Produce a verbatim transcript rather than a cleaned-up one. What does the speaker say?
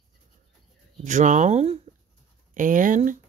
Drawn and